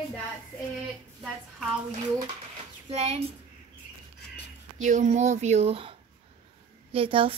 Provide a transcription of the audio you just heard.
That's it. That's how you plant. You move your little.